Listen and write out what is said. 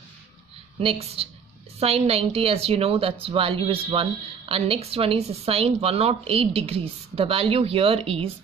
Next, sine 90, as you know, that's value is 1. And next one is sine 108 degrees. The value here is